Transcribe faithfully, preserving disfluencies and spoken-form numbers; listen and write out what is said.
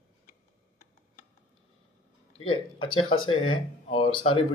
ठीक है, अच्छे खासे हैं और सारे।